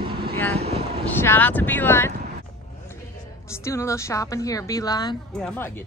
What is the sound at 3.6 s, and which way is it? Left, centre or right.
A woman's voice, centre.